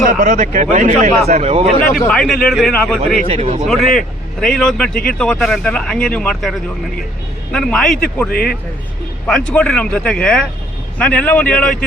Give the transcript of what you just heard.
ಬರೋದಕ್ಕೆ ಟ್ರೈನ್ಗಳೇ ಇಲ್ಲ ಸರ್. ಎಲ್ಲ ನಿಮ್ಮ ಬಾಯಿನಲ್ಲಿ ಹೇಳಿದ್ರೆ ಏನು ಆಗೋದ್ರಿ? ನೋಡ್ರಿ, ರೈಲ್ ಹೋದ್ಮೇಲೆ ಟಿಕೆಟ್ ತಗೋತಾರೆ ಅಂತಲ್ಲ, ಹಂಗೆ ನೀವು ಮಾಡ್ತಾ ಇರೋದು. ಇವಾಗ ನನಗೆ ಮಾಹಿತಿ ಕೊಡ್ರಿ, ಹಂಚ್ಕೊಡ್ರಿ ನಮ್ಮ ಜೊತೆಗೆ. ನಾನು ಎಲ್ಲ ಒಂದು ಹೇಳೋಯ್ತೀನಿ.